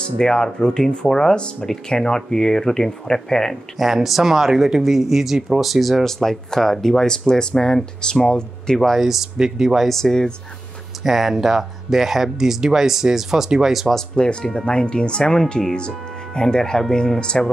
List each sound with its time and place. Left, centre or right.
0.2 s speech: centre
3.7 s speech: centre
8.9 s speech: centre
9.8 s speech: centre
11.1 s speech: centre
14.1 s speech: left